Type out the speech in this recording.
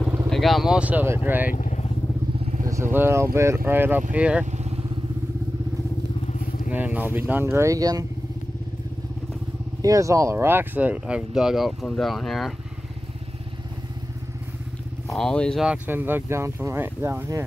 I got most of it dragged. There's a little bit right up here. And then I'll be done dragging. Here's all the rocks that I've dug out from down here. All these rocks been dug down from right down here.